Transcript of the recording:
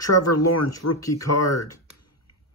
Trevor Lawrence rookie card.